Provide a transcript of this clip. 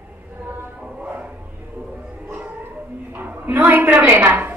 No hay problema.